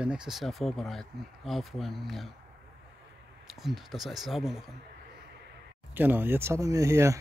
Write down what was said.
Nächstes Jahr vorbereiten, aufräumen, ja. Und das heißt sauber machen. Genau, jetzt haben wir hier.